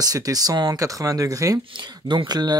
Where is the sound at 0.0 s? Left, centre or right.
Right.